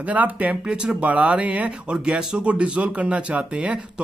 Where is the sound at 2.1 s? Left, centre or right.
Centre.